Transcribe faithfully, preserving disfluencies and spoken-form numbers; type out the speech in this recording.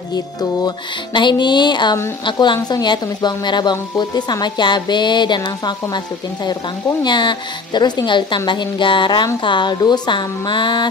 Gitu. Nah ini um, aku langsung ya tumis bawang merah, bawang putih sama cabe, dan langsung aku masukin sayur kangkungnya. Terus tinggal ditambahin garam, kaldu sama